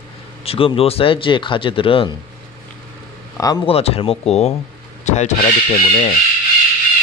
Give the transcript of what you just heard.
지금 요 사이즈의 가지들은 아무거나 잘 먹고 잘 자라기 때문에.